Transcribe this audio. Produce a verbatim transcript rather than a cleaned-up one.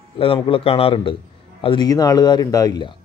നമുക്ക് കാണാറുണ്ട്. അതിൽ ഈ നാളുകാരുണ്ടായില്ല.